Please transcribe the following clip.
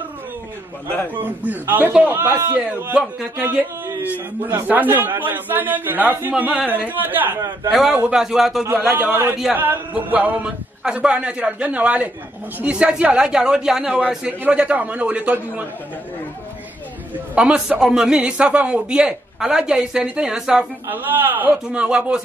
Pé tó o bá ṣe ẹ̀ gbọ́ nǹkan kan yé ìsáná rà fún màmá rẹ. Ẹ wá wo bá a ṣe wá tọ́jú alájà wa Rọ́díà, gbogbo àwọn ọmọ àsìkò àwọn náà ti rà lùjẹ́ náà wálẹ̀. Iṣẹ́ tí alájà Rọ́díà náà wá ṣe ìlọ́jẹ́ táwọn ọmọ náà ò lè tọ́jú wọn. Ọmọ mi sá fáwọn òbí ẹ̀, alájà iṣẹ́ ni téèyàn ń sá fún, ó tún máa wá bó.